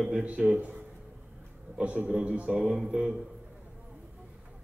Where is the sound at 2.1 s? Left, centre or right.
Centre.